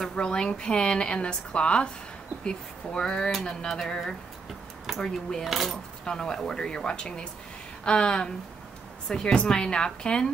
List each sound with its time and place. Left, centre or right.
0.1 s a woman's voice: centre
5.4 s speech: centre
6.0 s a woman's voice: centre